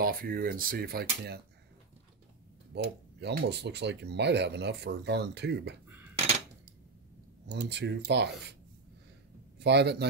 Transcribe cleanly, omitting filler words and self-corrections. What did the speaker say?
Off you and see if I can't. Well, it almost looks like you might have enough for a darn tube. 1, 2, 5. 5 at